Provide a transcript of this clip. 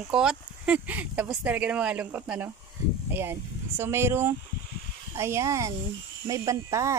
Lungkot. Tapos talaga ng mga lungkot na, no? Ayan. So, mayroong, ayan, may bantay.